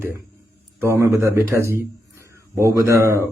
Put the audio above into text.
તો અમે બધા બેઠા છીએ. બહુ બધા.